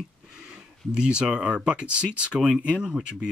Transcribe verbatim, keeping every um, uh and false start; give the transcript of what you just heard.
These are our bucket seats going in, which would be